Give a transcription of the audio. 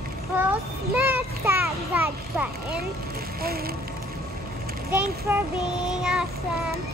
Well, smash that like button. And thanks for being awesome.